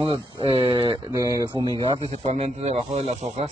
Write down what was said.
De fumigar principalmente debajo de las hojas.